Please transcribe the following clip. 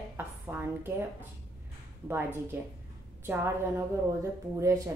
अफ़ान के, बाजी के, 4 जनों के रोज़े पूरे चले।